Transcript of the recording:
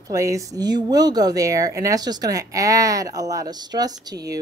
Place, you will go there, and that's just going to add a lot of stress to you.